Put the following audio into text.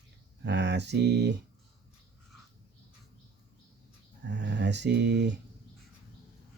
54 54